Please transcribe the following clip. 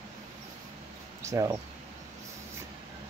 So.